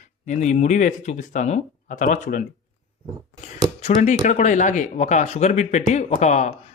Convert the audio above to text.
నేను ఈ ముడి వేసి చూపిస్తాను, ఆ తర్వాత చూడండి. చూడండి, ఇక్కడ కూడా ఇలాగే ఒక షుగర్ బీట్ పెట్టి ఒక